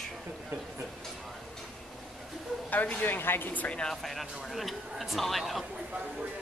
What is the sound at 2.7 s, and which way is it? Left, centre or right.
Speech, left.